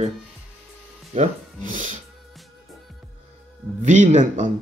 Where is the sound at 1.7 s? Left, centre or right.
Right.